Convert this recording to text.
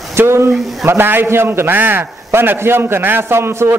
ជូនម្ដាយខ្ញុំកណា ប៉ុន្តែខ្ញុំកណាសុំសួរ។